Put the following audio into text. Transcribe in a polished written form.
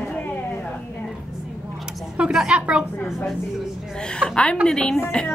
Polka dot afro. I'm knitting.